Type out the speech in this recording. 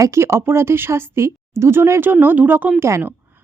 একই অপরাধের শাস্তি দুজনের জন্য দুরকম কেন?